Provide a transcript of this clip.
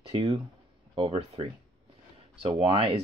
2 over 3. So y is